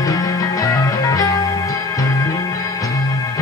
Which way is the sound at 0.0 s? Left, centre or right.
Left.